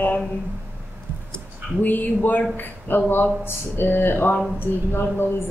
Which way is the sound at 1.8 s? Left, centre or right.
Left.